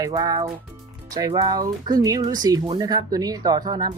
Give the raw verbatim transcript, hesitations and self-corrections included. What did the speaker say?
วาล์วใส่วาล์วครึ่งนิ้วหรือสี่หุนนะครับ ตัวนี้ต่อท่อน้ำ